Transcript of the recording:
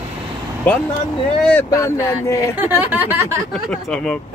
Bana ne, bana ne. Tamam.